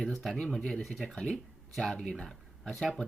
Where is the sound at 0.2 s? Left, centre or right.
Centre.